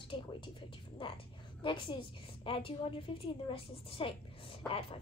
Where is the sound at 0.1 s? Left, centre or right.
Centre.